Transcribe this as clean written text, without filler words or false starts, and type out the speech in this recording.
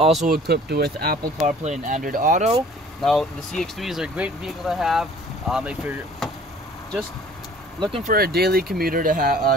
Also equipped with Apple CarPlay and Android Auto. Now, the CX-3 is a great vehicle to have if you're just looking for a daily commuter to have.